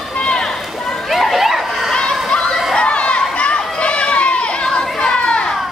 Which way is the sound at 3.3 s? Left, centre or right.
Left.